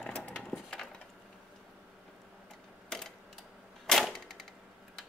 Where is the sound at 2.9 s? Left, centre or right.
Centre.